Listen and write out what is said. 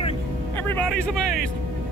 Everybody's amazed.